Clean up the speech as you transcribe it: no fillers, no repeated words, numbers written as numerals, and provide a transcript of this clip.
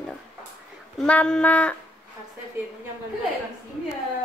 Mamma.